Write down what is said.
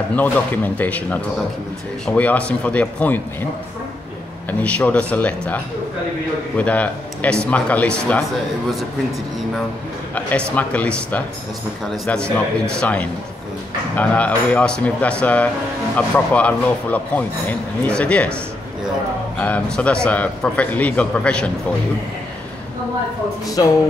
No documentation at all. Documentation. And we asked him for the appointment, and he showed us a letter with a S. McAllister. It was a printed email. S. McAllister. S. McAllister. That's not been signed. Yeah. And we asked him if that's a proper and lawful appointment, and he said yes. Yeah. So that's a legal profession for you. So.